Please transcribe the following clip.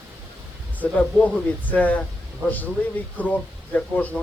Себе Богові — це важливий крок для кожного.